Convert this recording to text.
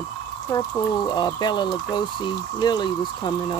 Purple Bela Lugosi lily was coming up.